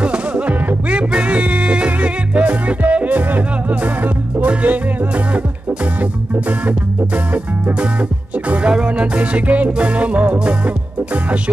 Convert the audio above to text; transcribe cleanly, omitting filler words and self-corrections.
Weeping every day. Oh yeah. She could have run until she can't run no more. I should.